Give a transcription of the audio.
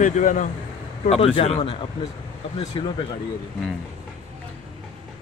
जो है ना टोटल जेन्युइन है, अपने अपने सीलों पे गाड़ी है जी।